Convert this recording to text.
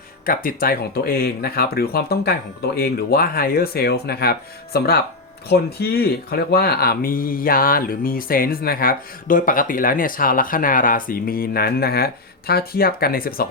กับจิตใจของตัวเองนะครับหรือความต้องการของตัวเองหรือว่า higher self นะครับสำหรับคนที่เขาเรียกว่ามีญาณหรือมีเซนส์นะครับโดยปกติแล้วเนี่ยชาวลัคนาราศีมีนนั้นนะฮะถ้าเทียบกันใน 12